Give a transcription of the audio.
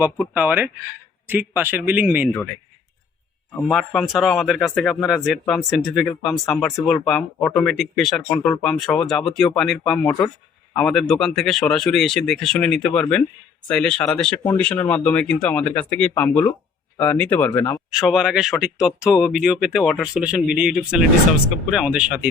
নবাবপুর টাওয়ারের ঠিক পাশের বিল্ডিং মেইন রোডে। মাঠ পাম্প ছাড়াও আমাদের কাছ থেকে আপনারা jet pump, centrifugal pump, submersible pump, automatic pressure control pump সহ যাবতীয় পানির পাম্প মোটর আমাদের দোকান থেকে সরাসরি এসে দেখে শুনে নিতে পারবেন। চাইলে সারা দেশে কন্ডিশনের মাধ্যমে কিন্তু আমাদের কাছ থেকে এই পাম্পগুলো নিতে পারবেন। সবার আগে সঠিক তথ্য ও ভিডিও পেতে water solution video YouTube চ্যানেলটি সাবস্ক্রাইব করে আমাদের সাথে।